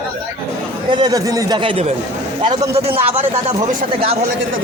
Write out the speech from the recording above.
এদের জিনিস দেখাই দেবেন। এরকম যদি না পারে দাদা ভবিষ্যতে গাব হলে কিন্তু।